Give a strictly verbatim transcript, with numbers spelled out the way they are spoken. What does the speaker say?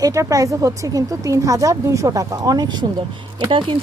এটার প্রাইস হচ্ছে কিন্তু তিন হাজার দুইশো টাকা। অনেক সুন্দর এটা কিন্তু।